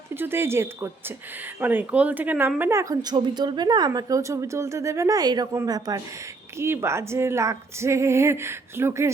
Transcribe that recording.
কিছুতেই জেদ করছে, মানে কোল থেকে নামবে না, এখন ছবি তুলবে না, আমাকেও ছবি তুলতে দেবে না, এইরকম ব্যাপার। কি বাজে লাগছে লোকের।